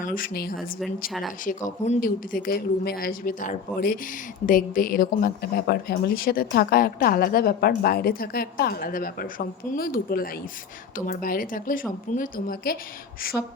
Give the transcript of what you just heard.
মানুষ নেই হাজব্যান্ড ছাড়া। সে কখন ডিউটি থেকে রুমে আসবে, তারপরে দেখবে, এরকম একটা ব্যাপার। ফ্যামিলির সাথে থাকা একটা আলাদা ব্যাপার, বাইরে থাকা একটা আলাদা ব্যাপার, সম্পূর্ণই দুটো লাইফ। তোমার বাইরে থাকলে সম্পূর্ণই তোমাকে সব।